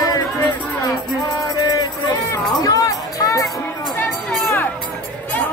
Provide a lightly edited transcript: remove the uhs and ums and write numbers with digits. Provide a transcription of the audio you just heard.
Your heart center.